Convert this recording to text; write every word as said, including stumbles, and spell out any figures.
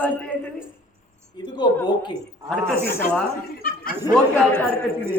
అంటే ఏంటిది? ఇదిగో బోకి. అడక తింటావా? బోకే అంటే అడక తినే.